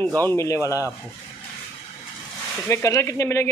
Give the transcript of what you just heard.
Gown मिलने वाला है आपको। इसमें कलर कितने मिलेंगे?